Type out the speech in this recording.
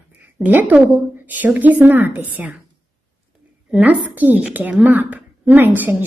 Для того, щоб дізнатися, наскільки map менше, ніж